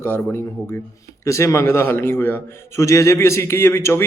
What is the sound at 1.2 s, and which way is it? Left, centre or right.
Speech, left.